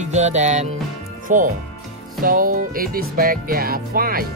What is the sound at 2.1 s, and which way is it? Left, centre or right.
Music, right.